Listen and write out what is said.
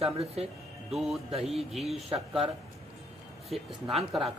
पंचामृत से, दूध, दही, घी, शक्कर से स्नान कराकर।